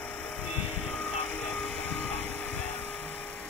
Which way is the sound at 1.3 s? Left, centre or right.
Left.